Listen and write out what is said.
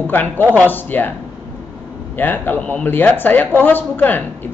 Bukan co-host ya. Ya, kalau mau melihat saya co-host bukan.